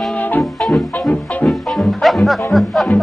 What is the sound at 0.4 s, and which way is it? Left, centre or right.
Music, centre.